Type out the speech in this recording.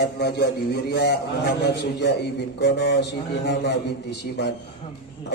Atmaja Diwirya, Muhammad Sujai bin Kono, Siti Hama binti Siman.